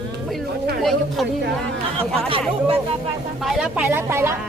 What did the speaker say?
ไม่รู้เลยเขามี เอาถ่ายรูปไปไปไปแล้วไปแล้วไปแล้ว